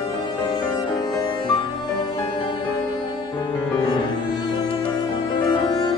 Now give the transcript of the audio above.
(no speech)